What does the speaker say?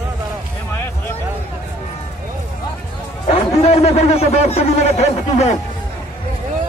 और मेकर को जवाब से मिलेगा 10 की।